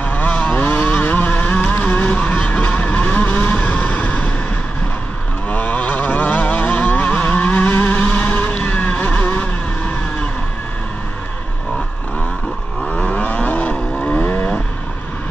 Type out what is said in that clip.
(no speech)